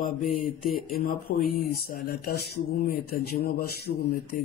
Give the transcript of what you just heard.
Bete emaphoyisa latasihlukumeta njengoba sihlukumete.